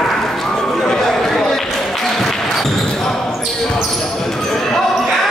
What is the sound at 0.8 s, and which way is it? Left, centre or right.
Basketball bounce, centre.